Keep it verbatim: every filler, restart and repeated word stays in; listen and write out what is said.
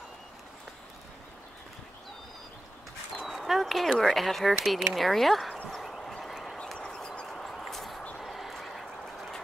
Okay, we're at her feeding area.